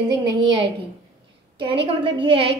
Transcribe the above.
नहीं आएगी। कहने का मतलब ये है।